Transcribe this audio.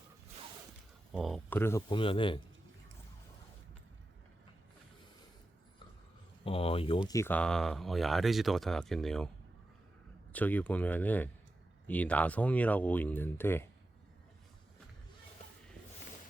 그래서 보면은 여기가 아래 지도가 다 낫겠네요. 저기 보면은 이 나성이라고 있는데.